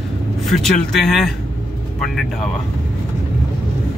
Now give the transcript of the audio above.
फिर चलते हैं पंडित ढाबा।